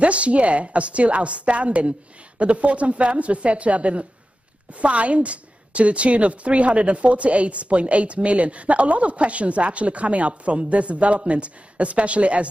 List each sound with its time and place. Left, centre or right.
0.0 s a woman's voice: right